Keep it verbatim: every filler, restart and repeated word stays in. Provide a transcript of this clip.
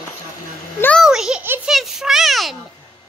No, he, it's his friend.